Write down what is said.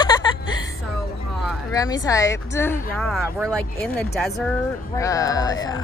So hot. Remy's hyped. Yeah, we're like in the desert right now. Yeah.